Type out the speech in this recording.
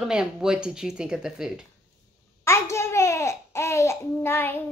Man, what did you think of the food? I give it a 9.